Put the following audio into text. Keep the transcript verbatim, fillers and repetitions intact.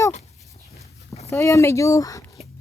So yun, medyo.